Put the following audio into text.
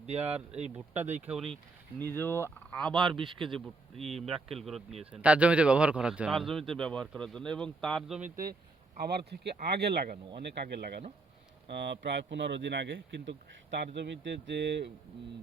দেওয়ার এই ভুট্টা দেখে উনি নিজেও আবার 20 কেজি মিরাক্কেল গ্রোথ নিয়েছেন তার জমিতে ব্যবহার করার জন্য। তার জমিতে ব্যবহার করার জন্য। এবং তার জমিতে আমার থেকে আগে লাগানো, অনেক আগে লাগানো, প্রায় 15 দিন আগে, কিন্তু তার জমিতে যে